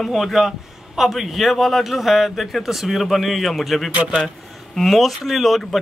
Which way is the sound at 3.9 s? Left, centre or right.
Right.